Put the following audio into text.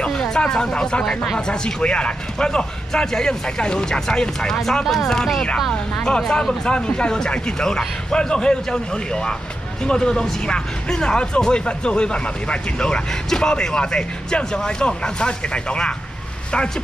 炒葱头，炒大肠仔，炒四鸡仔来。我讲炒食硬菜盖好食，炒硬菜啦，炒饭炒面啦，哦，炒饭炒面盖好食，紧就好来。我讲黑胡椒牛柳啊，听过这个东西吗？你若要做烩饭，做烩饭嘛袂歹，紧就好来。这包卖偌济？正常来讲，人炒一个大肠啊，但这。